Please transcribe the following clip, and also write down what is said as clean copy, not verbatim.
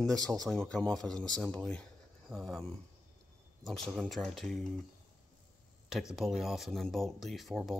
And this whole thing will come off as an assembly. I'm still going to try to take the pulley off and unbolt the 4 bolts.